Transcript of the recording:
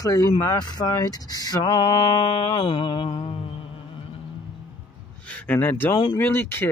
Play my fight song. And I don't really care.